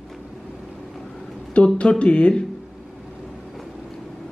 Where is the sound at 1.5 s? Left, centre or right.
Left.